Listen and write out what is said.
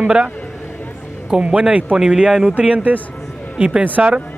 Con buena disponibilidad de nutrientes y pensar